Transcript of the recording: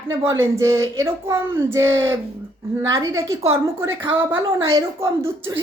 আপনি বলেন যে এরকম যে নারীরা কি কর্ম করে খাওয়া ভালো না এরকম দুচ্চুরি?